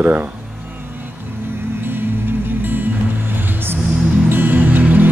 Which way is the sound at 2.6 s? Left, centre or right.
Right.